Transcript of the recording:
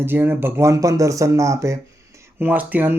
જેને ભગવાન પણ દર્શન ના આપે. હું આજથી અન્ન.